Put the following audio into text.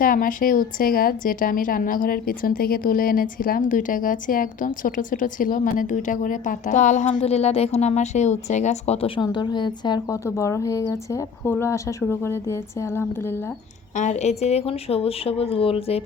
আমার সেই উচ্ছে গাছ যেটা আমি রান্নাঘরের পিছন থেকে তুলে এনেছিলাম, দুইটা গাছই একদম ছোট ছোট ছিল, মানে দুইটা করে পাতা। তো আলহামদুলিল্লাহ দেখুন আমার সেই উচ্ছে গাছ কত সুন্দর হয়েছে আর কত বড় হয়ে গেছে, ফুলও আসা শুরু করে দিয়েছে আলহামদুলিল্লাহ। আর এই যে দেখুন সবুজ সবুজ গোল যে